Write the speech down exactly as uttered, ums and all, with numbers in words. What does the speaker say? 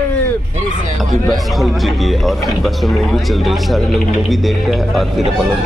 अभी बस खुल चुकी है और फिर बस में मूवी चल रही है, सारे लोग मूवी देख रहे हैं और फिर अपन लोग।